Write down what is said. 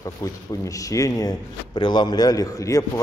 какое-то помещение, преломляли хлеб.